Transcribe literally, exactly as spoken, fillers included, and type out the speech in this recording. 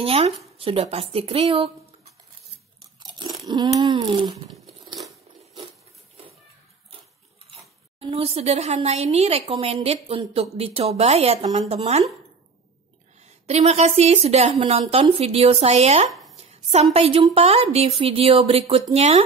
Sudah pasti kriuk. Hmm. Menu sederhana ini recommended untuk dicoba ya teman-teman. Terima kasih sudah menonton video saya. Sampai jumpa di video berikutnya.